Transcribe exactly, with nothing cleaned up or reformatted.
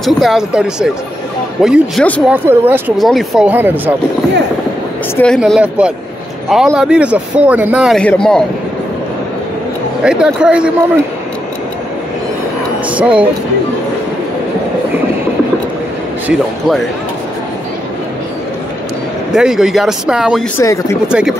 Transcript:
two thousand thirty-six. Well, you just walked through the restaurant, it was only four hundred or something. Yeah. Still hitting the left button. All I need is a four and a nine to hit them all. Ain't that crazy, mama? So, she don't play. There you go. You gotta smile when you say it, 'cause people take it